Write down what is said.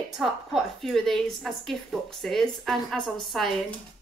Picked up quite a few of these as gift boxes, and as I was saying,